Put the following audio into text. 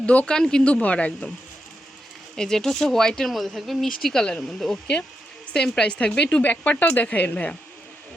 দোকান কিন্তু ভরা একদম। এই যেটা হচ্ছে হোয়াইটের মধ্যে থাকবে, মিষ্টি কালারের মধ্যে। ওকে, সেম প্রাইস থাকবে। একটু ব্যাকপার্টটাও দেখাইন ভাইয়া।